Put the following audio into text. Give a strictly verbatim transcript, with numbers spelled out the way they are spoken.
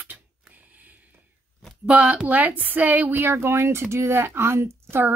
But let's say we are going to do that on Thursday.